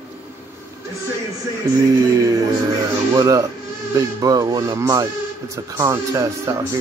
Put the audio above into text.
Yeah, what up? Big Bro on the mic. It's a contest out here.